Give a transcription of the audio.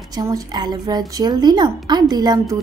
চামচ aloe vera gel দিলাম আর দিলাম 2